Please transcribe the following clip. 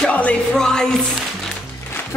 Curly fries.